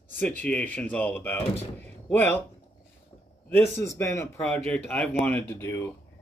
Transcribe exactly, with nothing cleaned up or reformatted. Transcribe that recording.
Situation's all about. Well, this has been a project I've wanted to do.